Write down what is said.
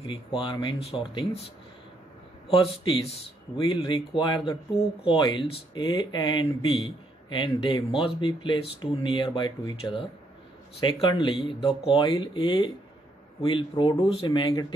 Requirements or things. First is, we'll require the two coils A and B, and they must be placed too nearby to each other. Secondly, the coil A will produce a magnetic